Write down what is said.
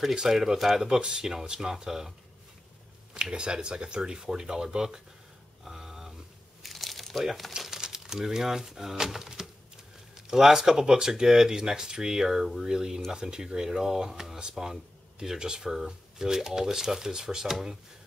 Pretty excited about that. The book's, you know, it's not like I said, it's like a $30, $40 book. But yeah, moving on. The last couple books are good. These next three are really nothing too great at all. Spawn, these are just for, really all this stuff is for selling.